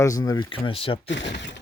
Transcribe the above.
Tarzında bir kümes yaptık.